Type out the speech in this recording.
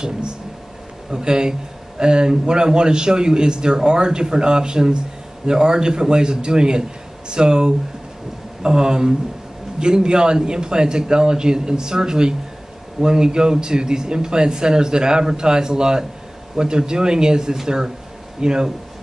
Okay, and what I want to show you is there are different options, there are different ways of doing it. So getting beyond implant technology and surgery, when we go to these implant centers that advertise a lot, what they're doing is they're, you know,